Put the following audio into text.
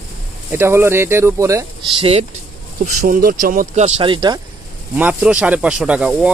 এটা হলো রেটের উপরে শেড, খুব সুন্দর চমৎকার শাড়িটা, মাত্র 550 টাকা।